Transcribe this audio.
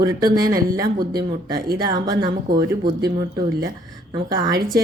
ഉരുട്ടുന്നതിനെല്ലാം ബുദ്ധിമുട്ടാണ്. ഇതാകുമ്പോൾ നമുക്കൊരു ബുദ്ധിമുട്ടുമില്ല. നമുക്ക് ആഴ്ച.